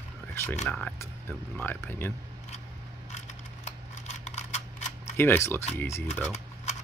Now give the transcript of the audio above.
Actually not, in my opinion. He makes it look easy, though.